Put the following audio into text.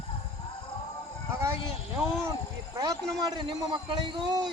ಹಾಗಾಗಿ ನೀವು ಈ ಪ್ರಯತ್ನ ಮಾಡಿರಿ, ನಿಮ್ಮ ಮಕ್ಕಳಿಗೂ.